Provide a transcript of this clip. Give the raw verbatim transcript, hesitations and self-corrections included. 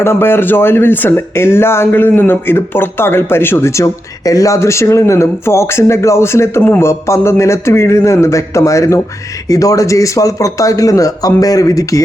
Umpire Joel Wilson എല്ലാ ആംഗിളിൽ നിന്നും ഇത് പുറത്താകൽ പരിശോധിച്ചു. എല്ലാ ദൃശ്യങ്ങളിൽ നിന്നും ഫോക്സിന്റെ ഗ്ലൗസിലെത്തും മുമ്പ് പന്ത് നിലത്ത് വീണിരുന്നുവെന്ന് വ്യക്തമായിരുന്നു. ഇതോടെ ജയ്സ്വാൾ പുറത്തായിട്ടില്ലെന്ന് അമ്പയർ വിധിക്കുക.